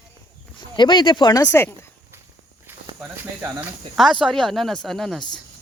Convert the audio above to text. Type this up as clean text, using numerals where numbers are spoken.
हे बघ, इथे फणस आहेत. फणस नाही, ते अननस ते. हा, सॉरी, अननस, अननस.